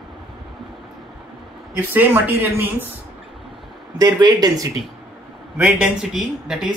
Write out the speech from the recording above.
If same material means their weight density, that is